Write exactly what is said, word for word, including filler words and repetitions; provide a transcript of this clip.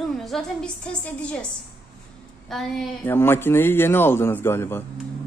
Kırılmıyor. Zaten biz test edeceğiz. Yani Yani makineyi yeni aldınız galiba.